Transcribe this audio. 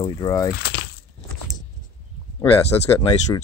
Really dry. Yeah, so that's got nice root